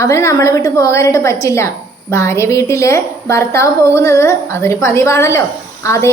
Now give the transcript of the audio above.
അവന് നമ്മളെ വിട്ട് പോകാനായിട്ട് പറ്റില്ല. ഭാര്യ വീട്ടില് ഭർത്താവ് പോകുന്നത് അതൊരു പതിവാണല്ലോ. അതേ.